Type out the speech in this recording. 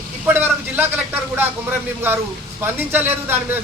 ఇప్పటి వరకు జిల్లా కలెక్టర్ కూడా కొమరం భీం గారు స్పందించలేదు, దాని మీద.